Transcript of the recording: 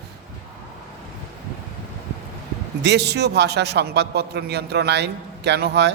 দেশীয় ভাষা সংবাদপত্র নিয়ন্ত্রণ আইন কেন হয়?